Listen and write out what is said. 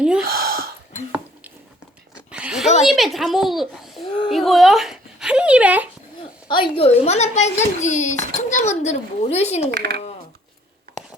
한 입에 다 먹. 이거요? 한 입에. 아, 이게 얼마나 빨간지 시청자분들은 모르시는구나.